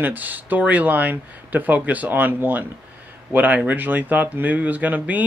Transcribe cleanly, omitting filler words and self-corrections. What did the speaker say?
Storyline to focus on one. What I originally thought the movie was going to be.